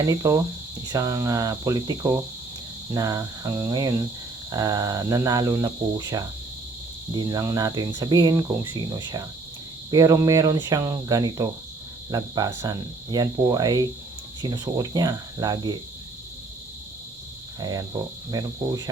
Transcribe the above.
Nito, isang politiko na hanggang ngayon nanalo na po siya. Di lang natin sabihin kung sino siya. Pero meron siyang ganito, lagpasan. Yan po ay sinusuot niya lagi. Ayan po, meron po siya.